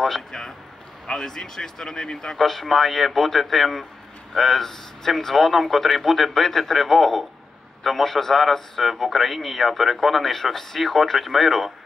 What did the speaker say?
Життя. Але з іншої сторони він також має бути цим дзвоном, котрий буде бити тривогу. Тому що зараз в Україні, я переконаний, що всі хочуть миру.